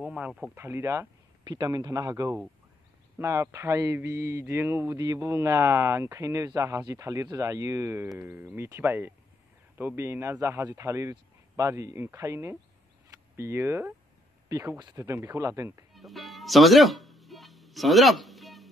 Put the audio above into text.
मालभग थालिरा भिटामिन थानो हागौ, नाथाय बिजों उदै बुङा, ओंखायनो जाहाजि थालिर जायो, मिथिबाय? थ' बेना जाहाजि थालिर बारि, ओंखायनो बियो बेखौ गोसोथोदों, बेखौ लादों। समझ रहे हो? समझ रहे हो आप?